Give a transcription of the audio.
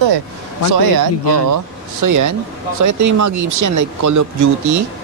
Eh. So ayan, 128 gig yan. Oo. So yan. So ito yung mga games yan like Call of Duty.